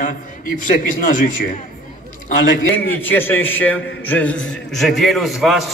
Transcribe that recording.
I przepis na życie. Ale wiem i cieszę się, że wielu z Was.